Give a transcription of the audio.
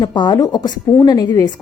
పాలు ఒక స్పూన్ అనేది వేసుకుందాం.